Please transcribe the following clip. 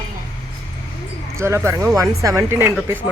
இதெல்லாம் பாருங்கள், 179 ருபீஸ்.